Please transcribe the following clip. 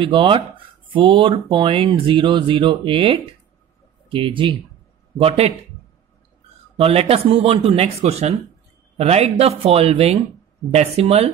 We got 4.008 kg. Got it? Now let us move on to next question. Write the following decimal.